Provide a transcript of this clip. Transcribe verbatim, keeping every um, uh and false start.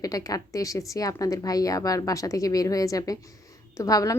এটা কাটতে এসেছি, আপনাদের ভাইয়া আবার বাসা থেকে বের হয়ে যাবে, তো ভাবলাম।